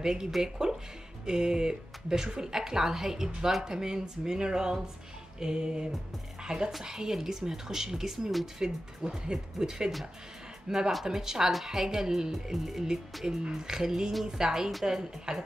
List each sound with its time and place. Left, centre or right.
0.0 s speech: centre
5.4 s music: right
6.4 s speech: centre
12.5 s music: centre
13.2 s speech: centre